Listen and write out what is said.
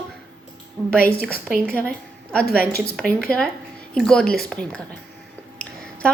Basic спринклери, Advanced спринклери і Godly спринклери.